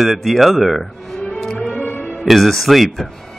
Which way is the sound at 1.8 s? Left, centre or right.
Left.